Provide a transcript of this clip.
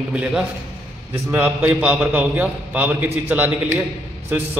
मिलेगा, जिसमें आपका ये पावर का हो गया, पावर की चीज़ चलाने के लिए स्विच।